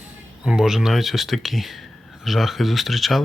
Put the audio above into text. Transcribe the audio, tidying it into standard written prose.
О Боже, навіть ось такі жахи зустрічали.